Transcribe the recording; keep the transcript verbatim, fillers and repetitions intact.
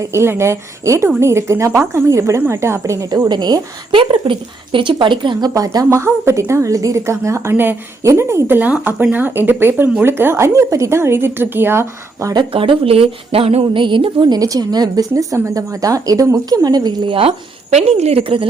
இல்லைன்னு ஏதோ ஒன்று இருக்கு, நான் பார்க்காம விட மாட்டேன் அப்படின்னுட்டு உடனே பேப்பரை பிடி பிரித்து படிக்கிறாங்க. பார்த்தா மகாவை பற்றி தான் எழுதியிருக்காங்க. அண்ணன் என்னென்ன இதெல்லாம்? அப்படின்னா இந்த பேப்பர் முழுக்க அண்ணியை பற்றி தான் எழுதிட்டு இருக்கியா? அட கடவுளே, நானும் உன்னை என்னவோ நினைச்சேன்னு, பிஸ்னஸ் சம்மந்தமாக தான் ஏதோ முக்கியமான வேலையா பெண்டிங்ல இருக்கிறதெல்லாம்.